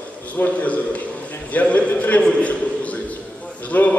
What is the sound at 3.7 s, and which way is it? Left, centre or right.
Speech, left.